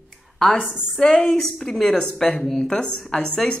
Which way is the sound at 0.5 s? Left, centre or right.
Centre.